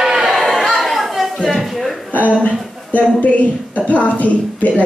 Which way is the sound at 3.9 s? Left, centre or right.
Left.